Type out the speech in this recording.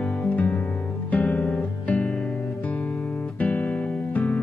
(no speech)